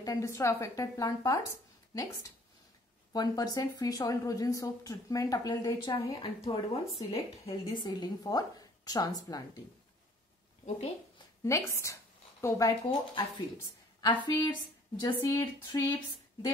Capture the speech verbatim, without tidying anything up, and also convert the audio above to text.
And destroy affected plant parts. Next, one percent fish oil rosin soap treatment आपल्याला द्यायचे आहे आणि third one, select healthy seedling for transplanting. Okay, next, tobacco aphids. Aphids, jassid, thrips, they.